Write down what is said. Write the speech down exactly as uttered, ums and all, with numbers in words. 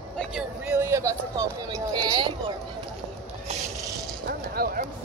Like, you're really about to call him again? People are petty. I'm out. I'm.